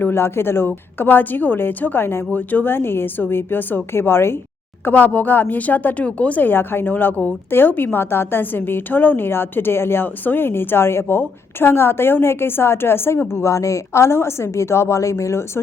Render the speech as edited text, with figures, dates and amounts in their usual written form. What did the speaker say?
လိုလာခဲ့တယ်လို့ကမ္ဘာကြီးကိုလည်းချုပ်ကိုင်နိုင်ဖို့ကြိုးပမ်းနေတယ်ဆိုပြီးပြောဆိုခဲ့ပါတယ်။ကမ္ဘာပေါ်ကမြေရှားသတ္တု90%လောက်ကိုတရုတ်ပြည်မှာသာသန့်စင်ပြီးထုတ်လုပ်နေတာဖြစ်တဲ့အလျောက်စိုးရိမ်နေကြတဲ့အပေါ်ထရန်ကတရုတ်နဲ့ကိစ္စအတွက်စိတ်မပူပါနဲ့အားလုံးအဆင်ပြေသွားပါလိမ့်မယ်လို့ဆို